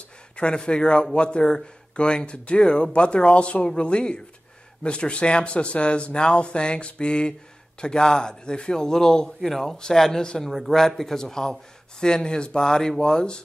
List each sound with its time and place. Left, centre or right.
0.4 s a man's voice: centre